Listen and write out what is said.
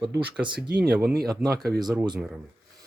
Подушка сидіння, вони однакові за розмірами.